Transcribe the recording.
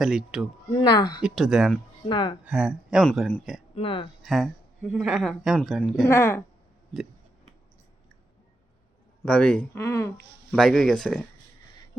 তাহলে একটু। না। একটু দেন। না। হ্যাঁ, এমন করেন কে? না। হ্যাঁ। না। এমন করেন কে? না। ভাবি। হুম। বাইক হয়ে গেছে।